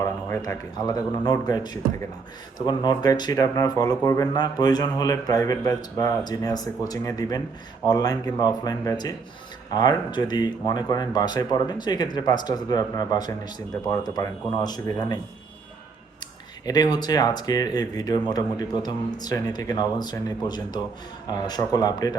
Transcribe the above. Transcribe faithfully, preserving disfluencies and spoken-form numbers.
পড়ানো হয়ে থাকে, আলাদা কোনো note guide sheet থাকে না। তো কোনো note guide sheet আপনারা ফলো করবেন না। প্রয়োজন হলে প্রাইভেট ব্যাচ বা জিনিয়াসে কোচিংয়ে দিবেন, অনলাইন কিংবা অফলাইন ব্যাচে। আর যদি মনে করেন বাসায় পড়াবেন, সেই ক্ষেত্রে পাঁচটা সাবজেক্ট আপনারা বাসায় নিশ্চিন্তে পড়াতে পারেন, কোনো অসুবিধা নেই। এটাই হচ্ছে আজকের এই ভিডিওর মোটামুটি প্রথম শ্রেণী থেকে নবম শ্রেণী পর্যন্ত সকল আপডেট।